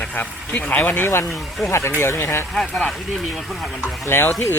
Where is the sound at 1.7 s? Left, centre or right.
Left.